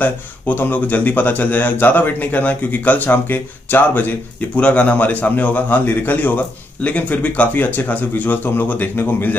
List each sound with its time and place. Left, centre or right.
0.0 s speech: left